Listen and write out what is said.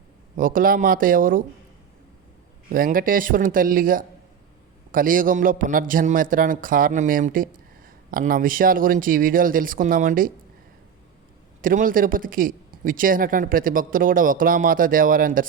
వకుళామాత ఎవరు? వెంకటేశ్వరుని తల్లిగా కలియుగంలో పునర్జన్మ ఎత్తడానికి కారణం ఏమిటి అన్న విషయాల గురించి ఈ వీడియోలో తెలుసుకుందామండి. తిరుమల తిరుపతికి విచ్చేసినటువంటి ప్రతి భక్తులు కూడా వకుళామాత దేవాలయాన్ని.